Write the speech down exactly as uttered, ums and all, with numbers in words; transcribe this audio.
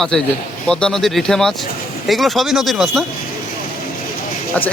মাছ, এই যে পদ্মা নদীর রিঠে মাছ, এগুলো সবই নদীর মাছ না? আচ্ছা।